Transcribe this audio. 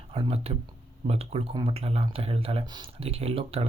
ಅವಳು ಮತ್ತೆ ಬದುಕುಳ್ಕೊಂಬಿಟ್ಲಲ್ಲ ಅಂತ ಹೇಳ್ತಾಳೆ. ಅದಕ್ಕೆ ಎಲ್ಲೋಗ್ತಾಳೆ.